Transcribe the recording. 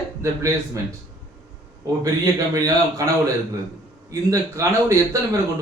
இந்த பிளேஸ்மெண்ட் ஒரு பெரிய கம்பெனியாக கனவுல இருக்கிறது. இந்த கனவுல எத்தனை பேரை கொண்டு